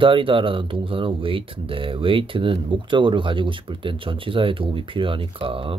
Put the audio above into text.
기다리다라는 동사는 wait인데 wait는 목적어를 가지고 싶을 땐 전치사의 도움이 필요하니까.